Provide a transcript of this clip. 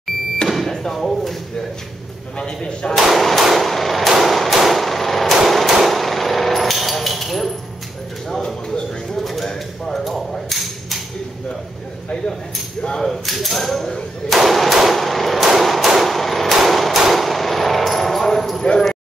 That's the old one. Yeah. I mean, they've been shot. Have a slip? I still have one of the strings in my bag. Fire at all, right? No. How you doing, man? Good.